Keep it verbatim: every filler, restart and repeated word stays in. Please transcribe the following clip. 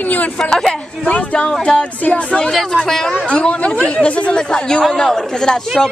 You in front of Okay. Please don't, Doug. Seriously. There's a clown. Do you want me to pee? This isn't the clown. You will know it because it has strobe.